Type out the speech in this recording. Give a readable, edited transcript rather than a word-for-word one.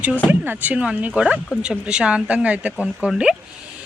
చూసి నచ్చినవన్నీ కూడా కొంచెం ప్రశాంతంగా అయితే కొనుక్కోండి.